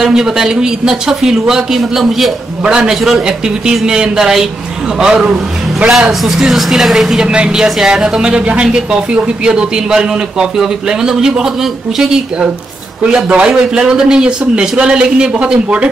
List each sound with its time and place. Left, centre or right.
0.0 s a man's voice: centre
2.6 s a man's voice: centre
7.2 s a man's voice: centre
13.3 s a man's voice: centre